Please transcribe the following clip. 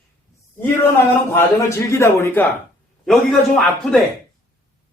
이뤄나가는 과정을 즐기다 보니까 여기가 좀 아프대.